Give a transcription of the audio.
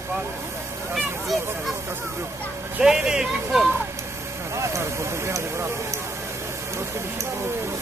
Dă-i pe foc.